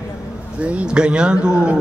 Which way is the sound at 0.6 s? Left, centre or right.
Centre.